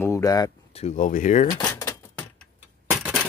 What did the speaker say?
Move that to over here.